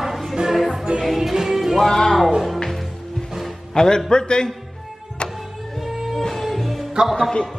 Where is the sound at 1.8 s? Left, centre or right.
Centre.